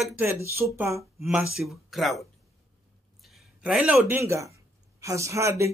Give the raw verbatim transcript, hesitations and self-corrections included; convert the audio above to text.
Super massive crowd. Raila Odinga has had.